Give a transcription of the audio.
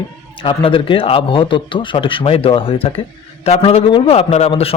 আপনাদেরকে আবহাওয়া তথ্য সঠিক সময়ে দেওয়া হয়ে থাকে। তা আপনাদেরকে বলবো, আপনারা আমাদের।